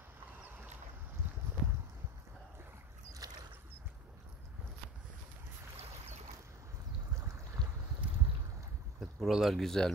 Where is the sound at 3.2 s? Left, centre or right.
Right.